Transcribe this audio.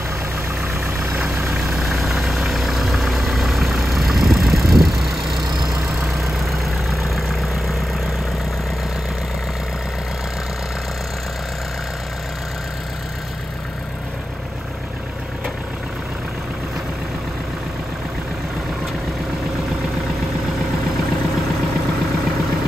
(no speech)